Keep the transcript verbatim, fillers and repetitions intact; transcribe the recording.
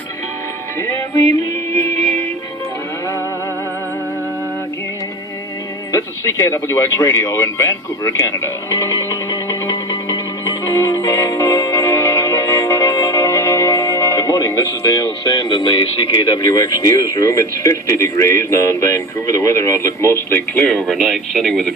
Till we meet again. This is C K W X Radio in Vancouver, Canada. Good morning. This is Dale Sand in the C K W X newsroom. It's fifty degrees now in Vancouver. The weather outlook mostly clear overnight, sunny with a